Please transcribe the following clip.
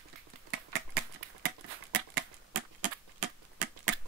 (no speech)